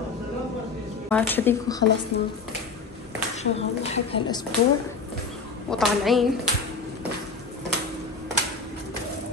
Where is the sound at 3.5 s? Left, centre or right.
Centre.